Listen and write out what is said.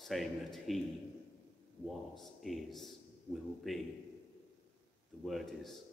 Saying that he was, is, will be. The word is